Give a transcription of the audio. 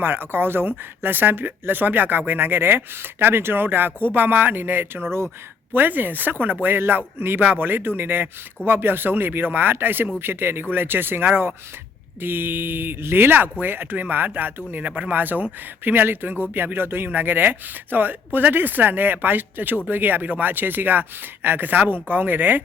မှာအကောင်းဆုံးလက်စွမ်းပြကာကွယ်နိုင်ခဲ့တယ်။ဒါပြင်ကျွန်တော်တို့ဒါခိုးပါမာအနေနဲ့ကျွန်တော်တို့ပွဲစဉ်18ပွဲလောက်နီးပါးပေါ့လေသူအနေနဲ့ကိုပေါက်ပျောက်ဆုံးနေပြီးတော့မှတိုက်စစ်မှူးဖြစ်တဲ့နီကိုလက်ဂျက်ဆင်ကတော့ဒီ၄လခွဲအတွင်းမှာဒါသူ့အနေနဲ့ပထမဆုံး Premier League သွင်းဂိုးပြန်ပြီးတော့သွင်းယူနိုင်ခဲ့တယ်။ဆိုတော့ positive ဆန်တဲ့အပိုင်းတချို့တွေ့ခဲ့ရပြီးတော့မှ Chelsea ကကစားပုံကောင်းခဲ့တယ်။